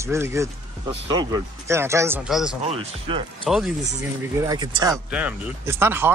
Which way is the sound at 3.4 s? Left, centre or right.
Centre.